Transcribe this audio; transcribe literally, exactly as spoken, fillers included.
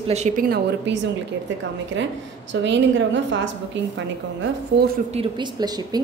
Plus shipping. நான் ஒரு piece உங்களுக்கு எடுத்து காமிக்கிறேன். ஸோ வேணுங்கிறவங்க ஃபாஸ்ட் புக்கிங் பண்ணிக்கோங்க. Four fifty rupees plus shipping.